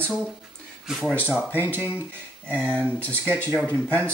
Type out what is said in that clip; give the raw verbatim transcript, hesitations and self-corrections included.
Before I start painting, and to sketch it out in pencil.